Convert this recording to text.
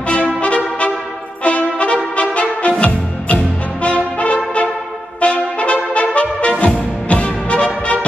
(no speech)